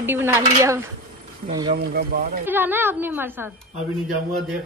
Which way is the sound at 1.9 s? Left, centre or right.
Right.